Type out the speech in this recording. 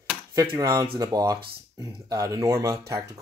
50 rounds in a box, the Norma Tactical.